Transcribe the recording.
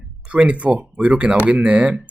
24 뭐 이렇게 나오겠네.